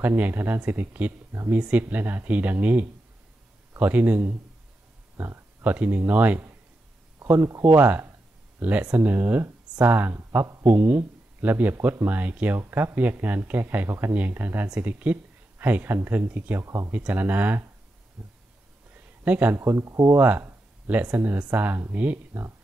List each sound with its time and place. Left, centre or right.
0.0 s speech: right
7.3 s speech: right
7.6 s speech: right
16.6 s speech: right
16.9 s speech: centre
18.2 s heart sounds: centre
19.2 s speech: centre
19.5 s speech: right
19.8 s speech: right
20.1 s speech: right